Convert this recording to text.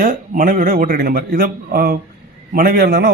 மனைவியோட voter ID number. இதை மனைவியாக இருந்தாங்கன்னா.